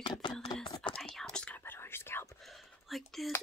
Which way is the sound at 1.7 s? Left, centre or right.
Left.